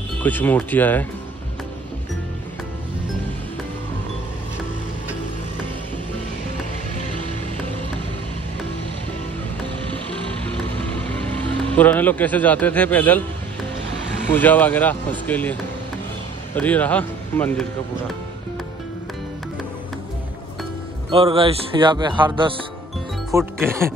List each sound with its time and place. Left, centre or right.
0.2 s speech: centre
11.1 s speech: centre
14.3 s speech: centre
16.5 s speech: centre
21.1 s speech: right